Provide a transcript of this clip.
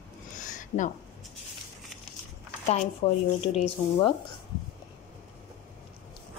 Now, time for your today's homework.